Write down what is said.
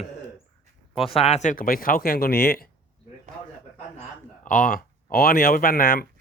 พอสะอาดเสร็จก็ไปเข้าเครื่องตัวนี้ บ่ได้เข้าแล้วไปปั้นน้ำน่ะ อ๋อ อ๋อ อันนี้เอาไปปั้นน้ำ